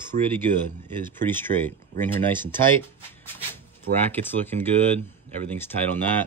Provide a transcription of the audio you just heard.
Pretty good. It is pretty straight. We're in here nice and tight. Bracket's looking good. Everything's tight on that.